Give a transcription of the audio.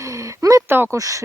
Ми також.